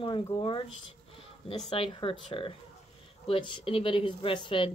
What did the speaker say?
More engorged, and this side hurts her, which anybody who's breastfed